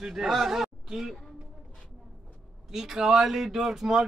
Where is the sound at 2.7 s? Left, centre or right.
Centre.